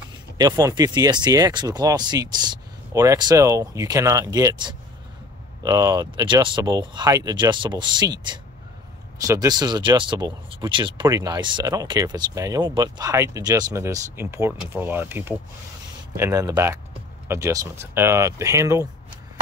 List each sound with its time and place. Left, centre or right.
0.4 s speech: centre